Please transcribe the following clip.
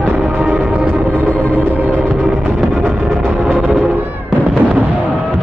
(no speech)